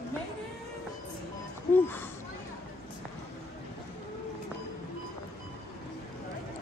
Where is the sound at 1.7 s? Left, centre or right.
Centre.